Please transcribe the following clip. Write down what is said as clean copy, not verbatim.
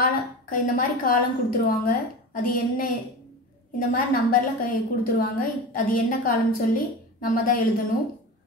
இந்த மாதிரி காலம் கொடுத்துருவாங்க. அது என்ன, இந்த மாதிரி நம்பரில் கொடுத்துருவாங்க. அது என்ன காலம்னு சொல்லி நம்ம தான் எழுதணும்.